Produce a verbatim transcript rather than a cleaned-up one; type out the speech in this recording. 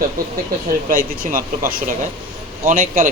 প্রত্যেকটা শাড়ির প্রাইস দিচ্ছি মাত্র পাঁচশো টাকায়। অনেক কালেকশন।